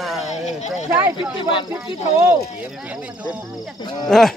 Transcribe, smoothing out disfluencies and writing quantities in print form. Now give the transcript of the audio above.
ใช่ 51 52.